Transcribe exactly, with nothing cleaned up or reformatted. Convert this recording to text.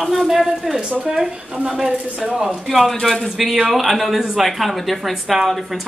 I'm not mad at this, okay? I'm not mad at this at all. If you all enjoyed this video, I know this is like kind of a different style, different